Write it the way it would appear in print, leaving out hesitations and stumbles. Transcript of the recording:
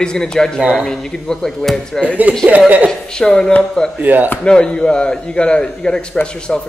Gonna judge you. No. I mean, you could look like lids, right? Showing up, but no, you gotta express yourself.